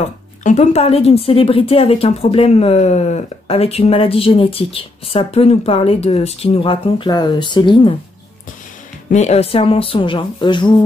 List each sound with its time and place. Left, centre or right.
0.4 s speech: left
9.1 s speech: left